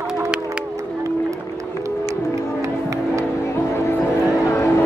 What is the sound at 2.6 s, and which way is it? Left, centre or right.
Music, right.